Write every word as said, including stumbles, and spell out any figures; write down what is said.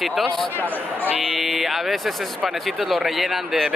Y a veces esos panecitos los rellenan de